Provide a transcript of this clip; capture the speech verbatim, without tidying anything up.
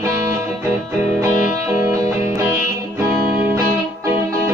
(no speech)